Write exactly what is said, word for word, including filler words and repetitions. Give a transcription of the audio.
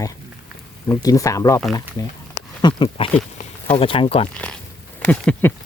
มันกินสามรอบแล้วนะเนี่ย ไปเข้ากระชังก่อน